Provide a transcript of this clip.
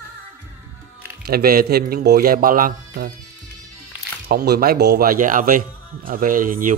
Em về thêm những bộ dây ba lăng khoảng mười mấy bộ và dây AV. AV thì nhiều.